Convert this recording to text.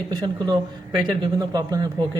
এই পেশেন্টগুলো পেটের বিভিন্ন প্রবলেমে ভোগে।